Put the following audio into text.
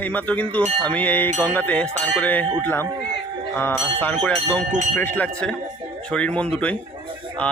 এইমাত্র কিন্তু আমি এই গঙ্গাতে স্নান করে উঠলাম। স্নান করে একদম খুব ফ্রেশ লাগছে শরীর মন দুটোই।